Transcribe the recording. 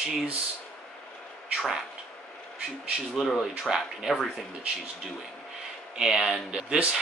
She's trapped. She's literally trapped in everything that she's doing. And this